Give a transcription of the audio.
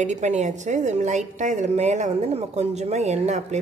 Ready பண்ணியாச்சு. இது லைட்டாக இதில் மேலே வந்து நம்ம கொஞ்சமாக எண்ணெய் அப்ளை.